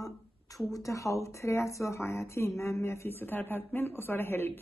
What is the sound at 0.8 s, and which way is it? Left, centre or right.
Speech, left.